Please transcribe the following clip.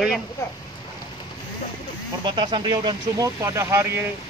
Perbatasan Riau dan Sumut pada hari